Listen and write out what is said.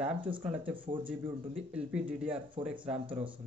RAM చూసుకున్నట్లయితే 4 GB ఉంటుంది. LPDDR4X ర్యామ్తో వస్తుంది.